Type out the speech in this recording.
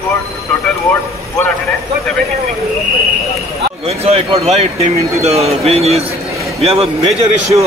Total vote 473. Goencho Ekvott, why it came into the being is we have a major issue.